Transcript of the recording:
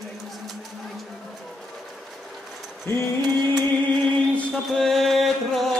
In sa petra.